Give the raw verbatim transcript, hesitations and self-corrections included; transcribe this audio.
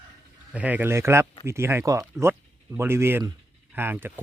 ไปให้กันเลยครับ วิธีให้ก็ลดบริเวณห่างจาก